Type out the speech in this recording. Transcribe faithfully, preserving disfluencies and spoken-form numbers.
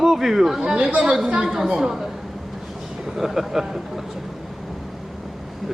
Mówił już. Nie dawaj mu mikrofonu.